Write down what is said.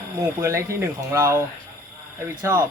หมู่ปืนเล็กที่ 1 ของเรา รับผิดชอบ